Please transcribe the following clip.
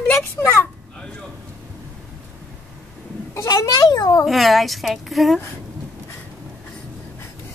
Bliksema. Hij zei nee joh. Ja, hij is gek.